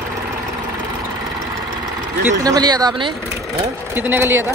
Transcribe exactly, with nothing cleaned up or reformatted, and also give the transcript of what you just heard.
कितने में लिया था आपने? है? कितने का लिया था?